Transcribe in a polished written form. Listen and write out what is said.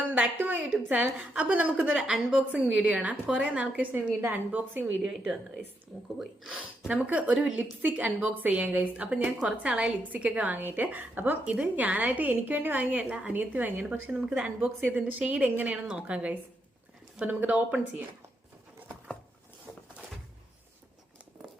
Back to my YouTube channel. അപ്പോൾ നമുക്കിതൊരു unboxing video ആണ്. കുറേ നാൾക്ക് ശേഷം വീണ്ടും അൺബോക്സിങ് വീഡിയോ ആയിട്ട് വന്നു ഗൈസ്. നമുക്ക് പോയി നമുക്ക് ഒരു ലിപ്സ്റ്റിക് അൺബോക്സ് ചെയ്യാം ഗൈസ്. അപ്പം ഞാൻ കുറച്ചാളായി ലിപ്സ്റ്റിക് ഒക്കെ വാങ്ങിയിട്ട്. അപ്പം ഇത് ഞാനായിട്ട് എനിക്ക് വേണ്ടി വാങ്ങിയല്ല, അനിയത്തി വാങ്ങിയാണ്. പക്ഷെ നമുക്കിത് അൺബോക്സ് ചെയ്തതിന്റെ ഷെയ്ഡ് എങ്ങനെയാണെന്ന് നോക്കാം ഗൈസ്. അപ്പം നമുക്കിത് ഓപ്പൺ ചെയ്യാം.